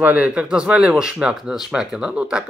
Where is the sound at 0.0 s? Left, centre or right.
Right.